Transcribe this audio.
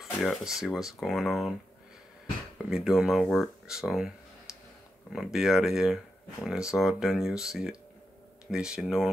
For y'all to see what's going on with me doing my work. So I'm gonna be out of here. When it's all done, you'll see it. At least you know.